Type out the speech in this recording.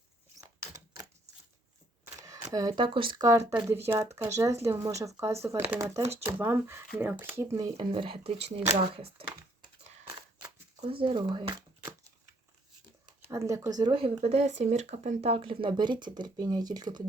Також карта дев'ятка жезлів може вказувати на те, що вам необхідний енергетичний захист. Козироги. А для козирогів випадає семірка пентаклів. Наберіться терпіння, тільки тоді.